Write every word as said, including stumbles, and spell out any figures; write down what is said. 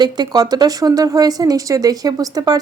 দেখতে কতটা সুন্দর হয়েছে নিশ্চয়ই দেখে বুঝতে পারছেন।